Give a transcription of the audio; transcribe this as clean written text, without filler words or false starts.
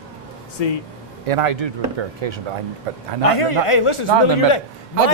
See, and I do drink beer occasionally, but I hear you. Hey, listen, it's the middle of your day.